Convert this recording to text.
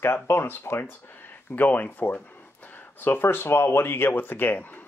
Got bonus points going for it. So first of all, what do you get with the game?